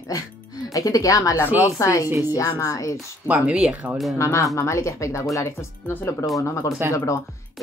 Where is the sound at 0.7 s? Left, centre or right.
Left.